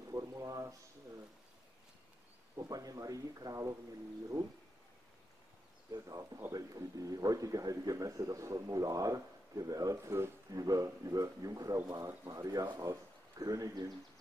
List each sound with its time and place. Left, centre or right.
0.1 s a sound: right
2.5 s a man's voice: right
6.0 s a man's voice: right